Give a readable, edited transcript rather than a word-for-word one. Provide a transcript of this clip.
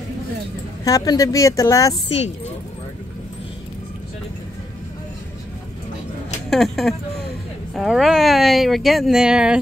Happened to be at the last seat. All right, we're getting there.